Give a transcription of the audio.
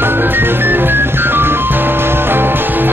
(no speech)